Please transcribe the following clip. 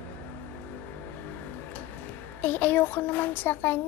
Eh, ayoko naman sa kanya.